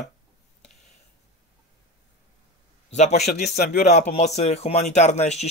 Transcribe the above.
Za pośrednictwem Biura Pomocy Humanitarnej.